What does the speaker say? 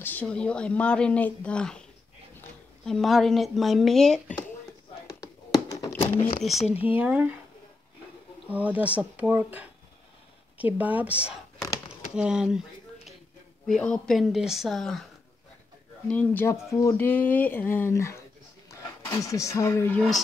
Show you, I marinate my meat. My meat is in here. Oh, that's a pork kebabs. And we open this Ninja Foodi, and this is how we use.